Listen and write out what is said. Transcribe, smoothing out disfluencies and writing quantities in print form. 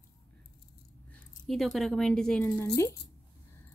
ఇది ఒక రకమైన డిజైన్ ఉందండి.